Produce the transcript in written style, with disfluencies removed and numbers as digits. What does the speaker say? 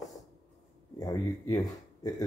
You know,